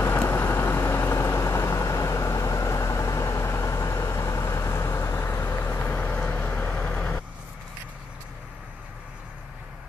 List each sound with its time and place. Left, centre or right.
0.0 s vehicle: left